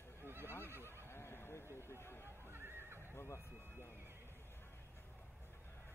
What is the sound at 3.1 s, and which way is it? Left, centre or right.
Neigh, left.